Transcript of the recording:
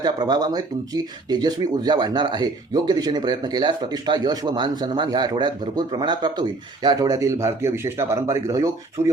प्रभावामुळे तुमची तेजस्वी ऊर्जा वाढणार आहे. योग्य दिशेने प्रयत्न केल्यास प्रतिष्ठा, यश व मान सन्मान ह्या आठवड्यात भरपूर प्रमाणात प्राप्त होईल. या आठवड्यातील भारतीय विशेषतः पारंपरिक ग्रहयोग सूर्य.